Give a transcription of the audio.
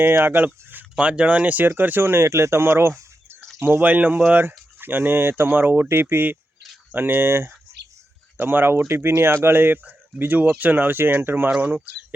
આગળ 5 જણાને શેર કરશો ને એટલે તમારો મોબાઈલ નંબર અને તમારો ઓટીપી અને તમારા ઓટીપીની આગળ એક બીજું ઓપ્શન આવશે એન્ટર મારવાનું.